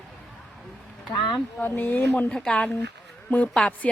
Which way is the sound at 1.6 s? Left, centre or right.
Left.